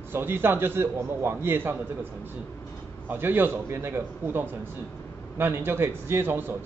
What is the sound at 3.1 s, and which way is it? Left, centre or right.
A man's voice, right.